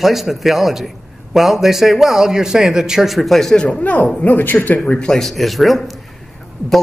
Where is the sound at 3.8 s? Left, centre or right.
Left.